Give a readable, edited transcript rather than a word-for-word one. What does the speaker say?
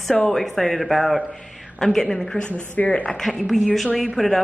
So excited about. I'm getting in the Christmas spirit. We usually put it up.